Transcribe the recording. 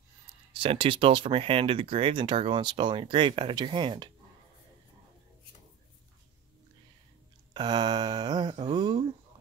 Send 2 spells from your hand to the grave, then target 1 spell in your grave, add it to your hand. Oh.